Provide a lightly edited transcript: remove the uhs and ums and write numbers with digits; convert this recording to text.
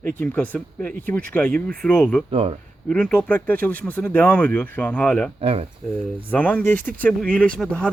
Ekim, Kasım ve 2,5 ay gibi bir süre oldu. Doğru. Ürün toprakta çalışmasını devam ediyor şu an hala. Evet. Zaman geçtikçe bu iyileşme daha